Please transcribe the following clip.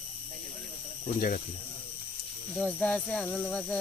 কোন জায়গা থেকে? দশদা আছে, আনন্দবাজার।